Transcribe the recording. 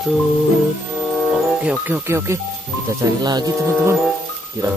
Tut. Oke. Kita cari lagi teman-teman.